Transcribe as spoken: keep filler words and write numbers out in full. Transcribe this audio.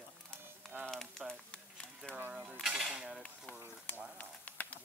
Um, but there are others looking at it for. Um, Wow.